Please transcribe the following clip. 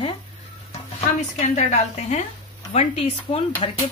हम इसके अंदर डालते हैं 1 टीस्पून भर के।